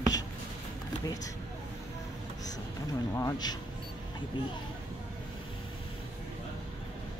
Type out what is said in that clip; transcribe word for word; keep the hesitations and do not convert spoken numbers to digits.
A bit. So I'm going to enlarge, maybe.